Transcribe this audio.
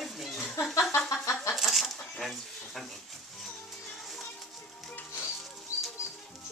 Me. That's funny.